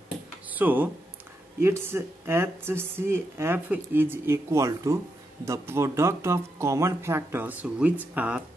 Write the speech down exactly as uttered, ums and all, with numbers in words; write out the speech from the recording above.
So its H C F is equal to the product of common factors, which are